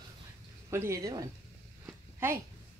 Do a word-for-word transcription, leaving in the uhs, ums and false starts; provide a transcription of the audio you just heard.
What are you doing? Hey.